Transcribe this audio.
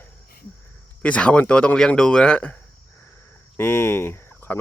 พี่สาวคนโตต้องเลี้ยงดูนะฮะ นี่ความ